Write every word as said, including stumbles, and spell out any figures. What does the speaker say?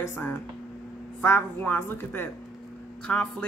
Sign. Five of Wands. Look at that. Conflict.